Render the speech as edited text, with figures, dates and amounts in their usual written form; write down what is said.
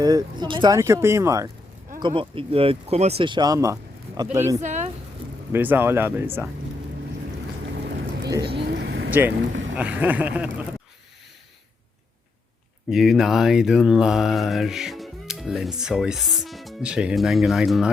İki tane köpeğim var. Como se chama? Adların. Brisa. Brisa, hola Brisa. Jen. Jen. Günaydınlar. Lençóis şehrinden günaydınlar.